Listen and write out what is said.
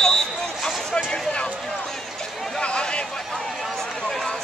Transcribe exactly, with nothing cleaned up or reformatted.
So smooth. I'm gonna start using that. No, I ain't. I'm gonna be honest with you.